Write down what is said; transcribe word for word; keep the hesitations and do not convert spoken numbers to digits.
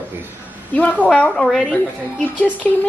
Please. You wanna go out already? You just came in.